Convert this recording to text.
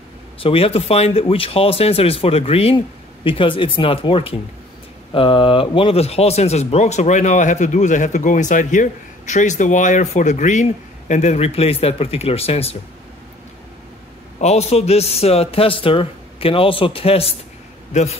So we have to find which Hall sensor is for the green because it's not working. One of the Hall sensors broke, so right now I have to do is I have to go inside here, trace the wire for the green, and then replace that particular sensor. Also, this tester can also test the